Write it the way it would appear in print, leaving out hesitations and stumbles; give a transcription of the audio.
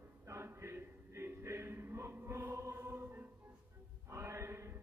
Dann ist die Stimmung gut.